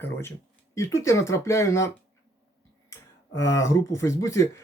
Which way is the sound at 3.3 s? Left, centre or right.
Centre.